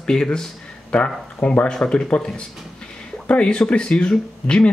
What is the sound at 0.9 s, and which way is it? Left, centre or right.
Speech, left.